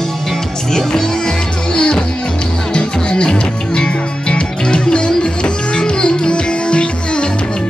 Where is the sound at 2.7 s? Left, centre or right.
Left.